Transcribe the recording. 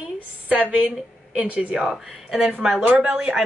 7 inches, y'all. And then for my lower belly, I